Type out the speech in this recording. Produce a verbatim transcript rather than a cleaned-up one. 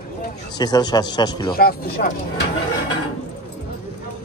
сесаду шасту шаш кило. шасту шаш.